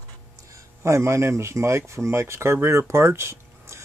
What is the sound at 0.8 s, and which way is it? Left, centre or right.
Speech, right.